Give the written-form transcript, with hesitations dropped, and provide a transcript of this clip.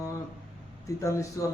43-44।